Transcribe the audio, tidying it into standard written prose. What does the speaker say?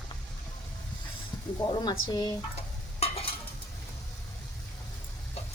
গরম আছে।